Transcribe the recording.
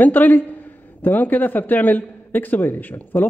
Ventrally، تمام كده؟ فبتعمل expiration. فلو.